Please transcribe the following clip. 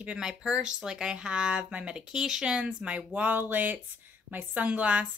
Keep in my purse, like I have my medications, my wallets, my sunglasses.